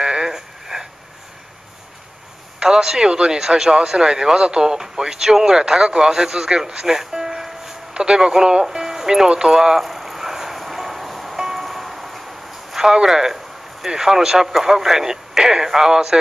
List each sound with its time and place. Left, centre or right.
0.0 s a sound: centre
2.6 s speech: centre
7.0 s music: centre
7.9 s speech: centre
9.5 s a sound: centre
11.6 s music: centre
12.9 s speech: centre